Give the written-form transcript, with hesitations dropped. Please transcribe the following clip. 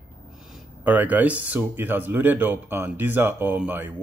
Alright guys, so it has loaded up and these are all my